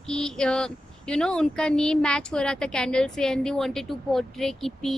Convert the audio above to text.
कि उनका name match हो रहा था कैंडल से and they wanted to portray कि.